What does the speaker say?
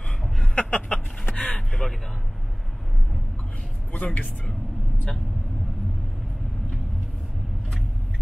대박이다. 고정 게스트라. 자.